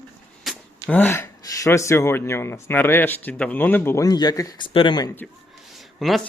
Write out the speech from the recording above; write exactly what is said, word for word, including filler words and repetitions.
Ах, що сьогодні у нас? Нарешті давно не було ніяких експериментів. У нас